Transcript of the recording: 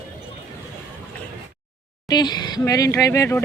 Marine ড্রাইভের road.